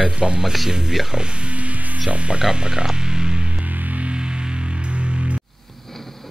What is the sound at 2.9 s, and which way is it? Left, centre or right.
Music, right.